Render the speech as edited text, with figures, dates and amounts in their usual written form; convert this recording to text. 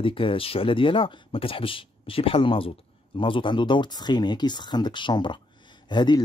هذيك الشعلة ديالها ما كتحبش، ماشي بحال المازوت. المازوت عنده دور تسخيني، كيسخن داك ال chambre. هذه.